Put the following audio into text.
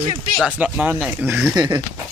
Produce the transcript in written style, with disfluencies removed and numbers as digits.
That's not my name.